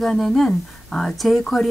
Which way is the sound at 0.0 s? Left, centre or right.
Centre.